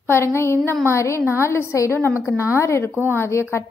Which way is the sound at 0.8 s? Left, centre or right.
Left.